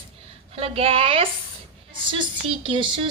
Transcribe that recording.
Halo guys, Susi Kyushu.